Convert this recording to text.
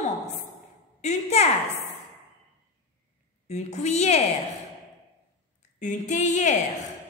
Commence. Une tasse, une cuillère, une théière.